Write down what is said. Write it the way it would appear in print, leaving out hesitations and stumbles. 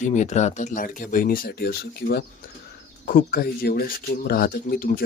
Scheme येत राहतात, लाडक्या बहिणीसाठी असो किंवा खूप काही जेवढ्या स्कीम राहतात, मी तुमच्या.